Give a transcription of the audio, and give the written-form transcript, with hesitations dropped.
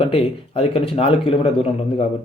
అంటే అది ఇక్కడ నుంచి 4 కిలోమీటర్ల దూరంలో ఉంది కాబట్టి.